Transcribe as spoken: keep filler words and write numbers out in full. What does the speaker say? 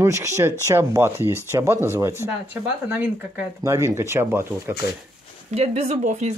Внучка чабат есть. Чабат называется? Да, чабата, новинка какая-то. Новинка чабат вот какая. Дед без зубов не знаю.